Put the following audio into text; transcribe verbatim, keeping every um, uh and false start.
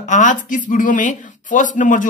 आज की इस वीडियो में फर्स्ट नंबर जो।